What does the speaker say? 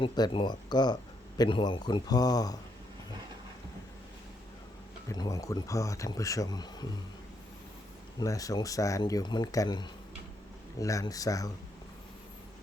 เปิดหมวกก็เป็นห่วงคุณพ่อ เป็นห่วงคุณพ่อท่านผู้ชม น่าสงสารอยู่เหมือนกัน หลานสาว